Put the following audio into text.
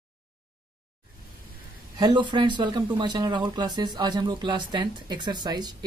Hello friends, welcome to my channel Rahul classes. आज हम लोग class 10th exercise.